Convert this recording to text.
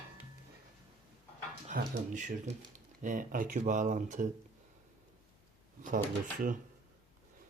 Pardon, düşürdüm. Ve akü bağlantı kablosu.